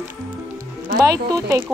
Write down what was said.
Buy two, take